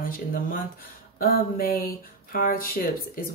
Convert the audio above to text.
In the month of May, hardships is